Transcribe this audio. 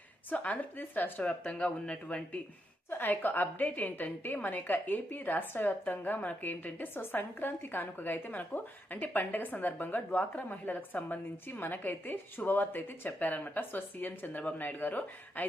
So Andhra Pradesh రాష్ట్ర వ్యాప్తంగా ఉన్నటువంటి సో ఆ యొక్క అప్డేట్ ఏంటంటే మన యొక్క ఏపీ రాష్ట్ర వ్యాప్తంగా మనకు ఏంటంటే సో సంక్రాంతి కానుకగా అయితే మనకు అంటే పండగ సందర్భంగా డ్వాక్రా మహిళలకు సంబంధించి మనకైతే శుభవార్త అయితే చెప్పారనమాట. సో సీఎం చంద్రబాబు నాయుడు గారు.